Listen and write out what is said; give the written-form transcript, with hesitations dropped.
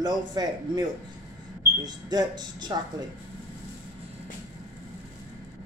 Low-fat milk. It's Dutch chocolate.